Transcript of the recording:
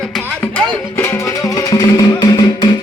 పారిపోవు త్రోవలో.